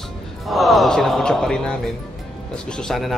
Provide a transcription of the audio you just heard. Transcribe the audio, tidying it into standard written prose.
Ubusin ang kutsa pa rin namin. Tapos gusto sana